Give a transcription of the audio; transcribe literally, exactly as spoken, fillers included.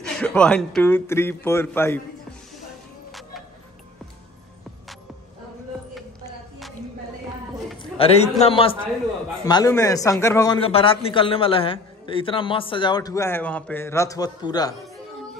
One two three four five. अरे इतना मस्त, मालूम है शंकर भगवान का बारात निकलने वाला है, तो इतना मस्त सजावट हुआ है वहाँ पे, रथ वथ पूरा।